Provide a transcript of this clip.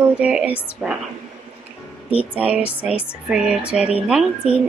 There as well. The tire size for your 2019